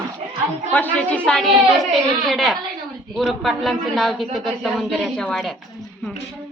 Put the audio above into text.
500ची साडी नेसते मी खेड्यात, गोरख पाटलांचं नाव घेते दत्त मंदिराच्या वाड्यात.